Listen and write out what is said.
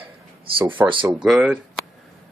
So far, so good.